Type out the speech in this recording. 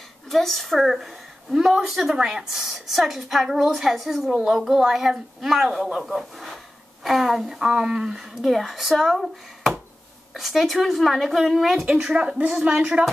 This for most of the rants, such as PegaRULES has his little logo, I have my little logo. And, yeah, so stay tuned for my Nickelodeon rant. This is my introduction.